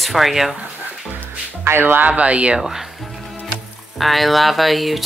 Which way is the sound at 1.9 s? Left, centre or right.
Right.